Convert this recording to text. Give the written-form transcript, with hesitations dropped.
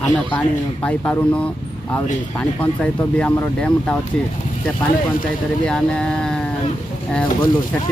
ଆମେ ପାଣି ପାଇପାରୁନୁ। ଆହୁରି ପାଣି ପଞ୍ଚାୟତ ବି ଆମର ଡ୍ୟାମ୍ଟା ଅଛି, ସେ ପାଣି ପଞ୍ଚାୟତରେ ବି ଆମେ ଗଲୁ ସେଠି।